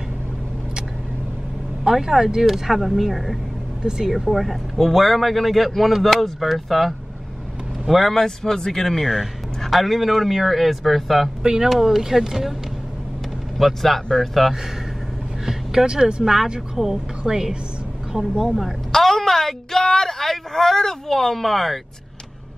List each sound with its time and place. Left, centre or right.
1.9 s speech: centre
8.0 s speech: centre
9.0 s speech: centre
11.4 s speech: centre
11.7 s speech: centre
13.6 s speech: centre
15.4 s speech: centre
18.4 s speech: centre
18.9 s a woman's voice: centre